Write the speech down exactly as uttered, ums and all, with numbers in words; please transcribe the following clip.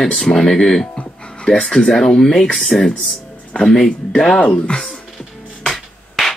My nigga. That's cause I don't make sense. I make dollars.